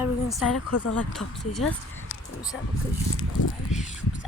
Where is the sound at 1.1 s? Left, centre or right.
Centre.